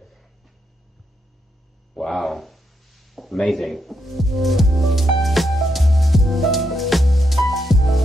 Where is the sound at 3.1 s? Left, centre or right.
Centre.